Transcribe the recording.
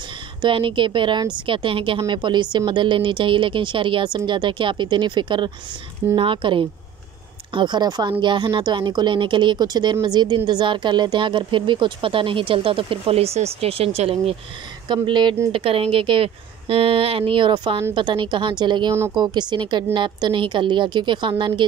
तो एनी के पेरेंट्स कहते हैं कि हमें पुलिस से मदद लेनी चाहिए, लेकिन शहरियार समझाता है कि आप इतनी फ़िक्र ना करें, आखिर अफ़ान गया है ना, तो एनी को लेने के लिए कुछ देर मज़ीद इंतज़ार कर लेते हैं। अगर फिर भी कुछ पता नहीं चलता तो फिर पुलिस स्टेशन चलेंगे, कंप्लेंट करेंगे कि एनी और अफ़ान पता नहीं कहाँ चले गए, उनको किसी ने किडनैप तो नहीं कर लिया, क्योंकि ख़ानदान की।